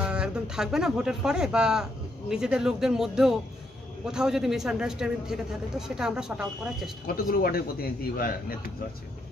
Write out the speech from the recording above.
একদম থাকবে না ভোটের পরে, বা নিজেদের লোকদের মধ্যেও কোথাও যদি মিসআন্ডারস্ট্যান্ডিং থেকে থাকে তো সেটা আমরা সর্ট আউট করার চেষ্টা। কতগুলো ওয়ার্ডের প্রতিনিধি বা নেতৃত্ব আছে?